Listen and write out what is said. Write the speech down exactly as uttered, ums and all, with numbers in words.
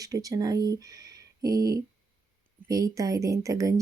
ಎಷ್ಟು ಚೆನ್ನಾಗಿ ಈ ಬೇಯ್ತಾ ಇದೆ ಅಂತ ಗಂಜಿ.